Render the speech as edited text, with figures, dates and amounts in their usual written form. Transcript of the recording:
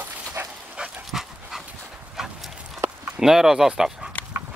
Nero, zostaw.